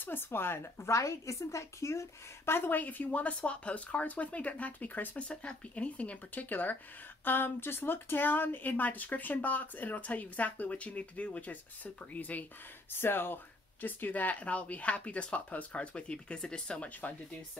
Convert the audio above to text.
Christmas one, right? Isn't that cute? By the way, if you want to swap postcards with me, it doesn't have to be Christmas, doesn't have to be anything in particular. Just look down in my description box and it'll tell you exactly what you need to do, which is super easy. So just do that and I'll be happy to swap postcards with you because it is so much fun to do so.